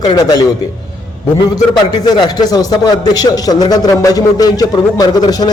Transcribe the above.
करण्यात आले होते. भूमिपुत्र पार्टीचे राष्ट्रीय संस्थापक अध्यक्ष चंद्रकांत रंभाजी मोटे यांच्या प्रमुख मार्गदर्शनाखाली.